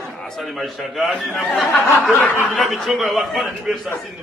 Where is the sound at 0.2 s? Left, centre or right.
Centre.